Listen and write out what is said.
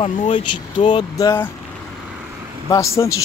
A noite toda, bastante.